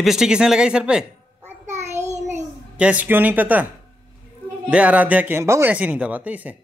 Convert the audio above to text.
Lipstick किसने लगाई sir पे? पता ही नहीं। कैसे क्यों नहीं पता? दे आराध्या के बाबू, ऐसे नहीं दबाते इसे।